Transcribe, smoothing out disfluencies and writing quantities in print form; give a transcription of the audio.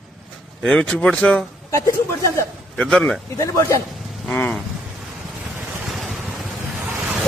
ఏమి ఇచ్చి పొడిచావు? కత్తిచ్చి పొడిచాను సార్. ఇద్దరిని? ఇద్దరిని పొడిచాను.